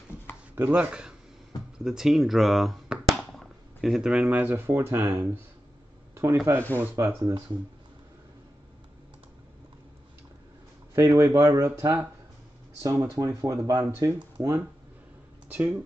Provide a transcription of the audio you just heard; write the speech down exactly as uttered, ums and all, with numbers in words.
Good luck for the team draw. You can hit the randomizer four times. twenty-five total spots in this one. Fadeaway Barber up top. Soma twenty-four, the bottom two. One, two,